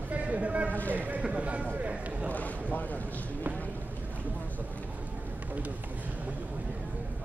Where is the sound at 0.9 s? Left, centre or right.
Right.